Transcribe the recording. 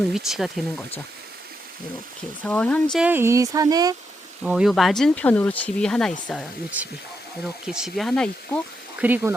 위치가 되는 거죠. 이렇게 해서 현재 이 산에 요 맞은편으로 집이 하나 있어요. 요 집이 이렇게 집이 하나 있고, 그리고.